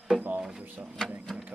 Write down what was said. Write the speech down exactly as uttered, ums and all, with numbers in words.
falls or something, it ain't gonna